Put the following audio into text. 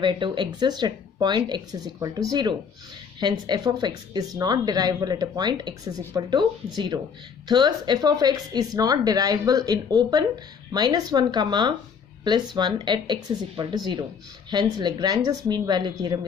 Derivative exists at point x is equal to 0. Hence, f of x is not derivable at a point x is equal to 0. Thus, f of x is not derivable in open minus 1 comma plus 1 at x is equal to 0. Hence, Lagrange's mean value theorem